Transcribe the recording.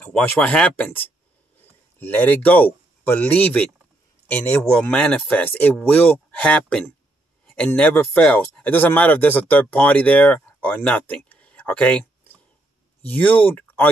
Watch what happens. Let it go. Believe it. And it will manifest. It will happen. It never fails. It doesn't matter if there's a third party there or nothing. Okay? You are